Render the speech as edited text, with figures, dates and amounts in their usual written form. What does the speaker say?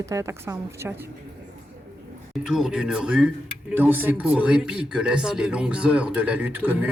Дітей так само вчать. Détour d'une rue, dans ces courts répits que laissent les longues heures de la lutte commune.